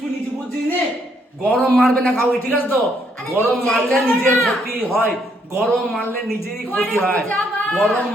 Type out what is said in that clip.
তুই নিজে বুঝছিস নে, গরম মারবে না কাউকে, ঠিক আছে তো? আরে নিজেই গরম মারলে নিজের চলো না। ক্ষতি হয়, গরম মারলে নিজেরই ক্ষতি হয়। যাবা। গরম।